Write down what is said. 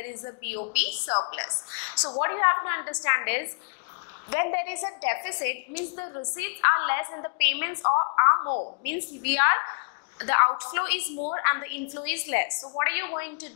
Is a BOP surplus. So what you have to understand is, when there is a deficit, means the receipts are less and the payments are more, means the outflow is more and the inflow is less. So what are you going to